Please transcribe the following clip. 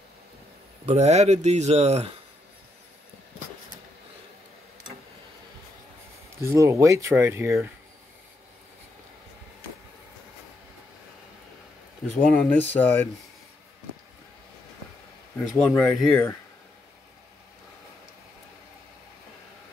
But I added these little weights right here. There's one on this side. There's one right here.